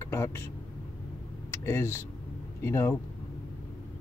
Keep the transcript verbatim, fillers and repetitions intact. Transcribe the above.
That is, you know,